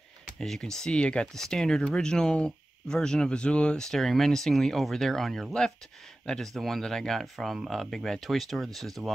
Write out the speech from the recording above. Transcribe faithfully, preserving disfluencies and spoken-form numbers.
As you can see, I got the standard original version of Azula staring menacingly over there on your left. That is the one that I got from uh, Big Bad Toy Store. This is the